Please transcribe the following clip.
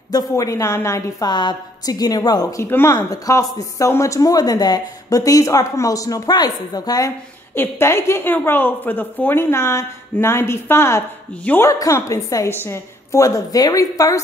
the $49.95 to get enrolled. Keep in mind, the cost is so much more than that, but these are promotional prices, okay? If they get enrolled for the $49.95, your compensation for the very first